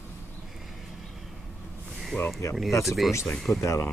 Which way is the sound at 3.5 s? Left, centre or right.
Left.